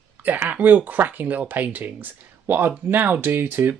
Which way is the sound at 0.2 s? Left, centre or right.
Right.